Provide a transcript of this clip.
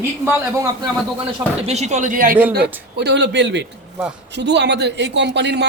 Hit মাল এবং আপনার আমার দোকানে সবচেয়ে বেশি চলে যে আইটেমটা, ওইটা হলো বেলভেট। বাহ। শুধু আমাদের এই কোম্পানির মাল।